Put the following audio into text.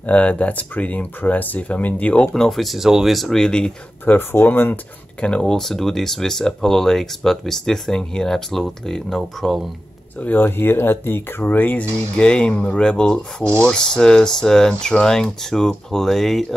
That's pretty impressive. I mean, the OpenOffice is always really performant. You can also do this with Apollo Lakes, but with this thing here, absolutely no problem. So we are here at the crazy game Rebel Forces and trying to play.